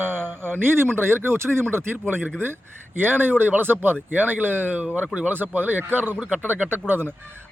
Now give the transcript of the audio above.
நீதிமன்றம் ஏற்கனவே உச்சநீதிமன்ற தீர்ப்பு வழங்கியிருக்குது. யானையுடைய வலசப்பாதை, யானைகளை வரக்கூடிய வலசப்பாதையில் எக்காரணம் கூட கட்டடம் கட்டக்கூடாதுன்னு.